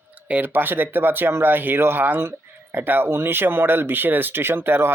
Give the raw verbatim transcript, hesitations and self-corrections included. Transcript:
এর পাশে দেখতে পাচ্ছি আমরা হিরো হাঙ্ক, এটা উনিশশো মডেল, বিশের রেজিস্ট্রেশন, তেরো।